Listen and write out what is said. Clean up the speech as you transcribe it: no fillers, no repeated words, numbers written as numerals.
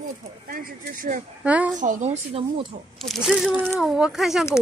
木头，但是这是烤东西的木头。这是我看像狗。